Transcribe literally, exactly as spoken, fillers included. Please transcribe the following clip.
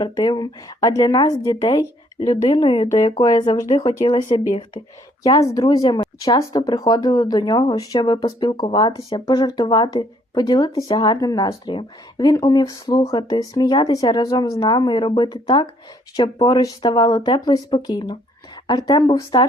Побратимом, а для нас, дітей, людиною, до якої завжди хотілося бігти. Я з друзями часто приходили до нього, щоби поспілкуватися, пожартувати, поділитися гарним настроєм. Він умів слухати, сміятися разом з нами і робити так, щоб поруч ставало тепло й спокійно. Артем був старшим.